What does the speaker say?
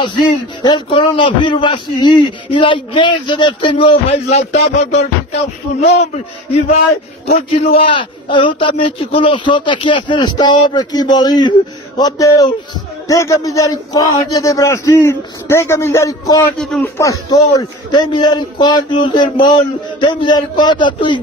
Brasil, o coronavírus vai se ir e a igreja do Senhor vai exaltar, vai glorificar o seu nome e vai continuar juntamente com nós aqui a hacer esta obra aqui em Bolívia. Ó Deus, tenha misericórdia de Brasil, tenha misericórdia dos pastores, tenha misericórdia dos irmãos, tenha misericórdia da tua igreja.